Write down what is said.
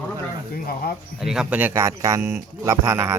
กินเขาครับ อันนี้ครับบรรยากาศการรับทานอาหาร